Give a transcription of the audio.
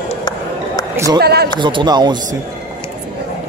Ils ont tourné à 11 ici.